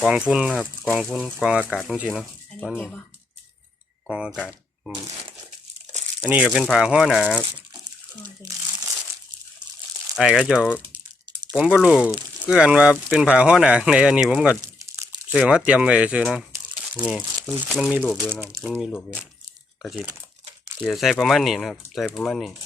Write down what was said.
กรองฝุ่นครับกรองฝุ่นกรองอากาศจังซี่เนาะ อันนี้ ตอนนี้ เก็บบ่ กรองอากาศ อันนี้ก็เป็นผ้าห่อหนาครับ ก็จะ ไอ้ก็เจ้าผมบ่รู้คือกันว่าเป็นผ้าห่อหนาในอันนี้ผมก็ซื้อมาเตรียมไว้ซื้อเนาะนี่มันมีรูปอยู่เนาะมันมีรูปอยู่ก็สิใส่ประมาณนี้นะครับใส่ประมาณนี้